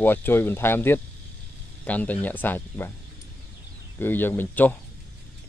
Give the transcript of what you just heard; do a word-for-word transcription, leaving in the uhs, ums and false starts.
ពណ៌ជួយបន្ថែមទៀតកាន់តែញាក់សាច់បាទគឺយើងបញ្ចុះ។